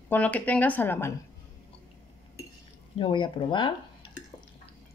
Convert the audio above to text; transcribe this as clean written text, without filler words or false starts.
Con lo que tengas a la mano. Yo voy a probar.